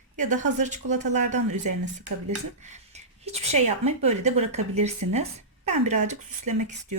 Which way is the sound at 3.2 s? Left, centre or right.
Centre.